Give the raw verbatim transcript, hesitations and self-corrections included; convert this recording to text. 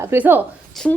그래서 중.